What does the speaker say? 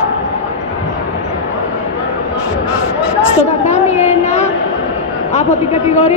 Στο τατάμι 1 από την κατηγορία.